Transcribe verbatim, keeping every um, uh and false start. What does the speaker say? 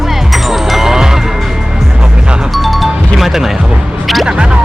อ๋อ ขอบคุณครับ พี่มาจากไหนครับผม มาจากระนอง